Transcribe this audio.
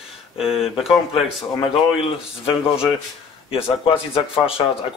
B-kompleks, Omega Oil z węgorzy, jest Aquacid zakwasza,